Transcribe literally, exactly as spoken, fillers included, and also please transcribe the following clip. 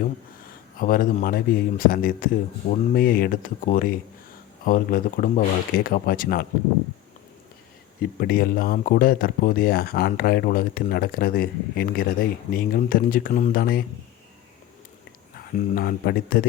அவரது மனைவியையும் சந்தித்து உண்மையை எடுத்து கூறி அவர்களது குடும்ப வாழ்க்கையை காப்பாற்றினாள். இப்படியெல்லாம் கூட தற்போதைய ஆண்ட்ராய்டு உலகத்தில் நடக்கிறது என்கிறதை நீங்களும் தெரிஞ்சுக்கணும் தானே? நான் நான் படித்ததே.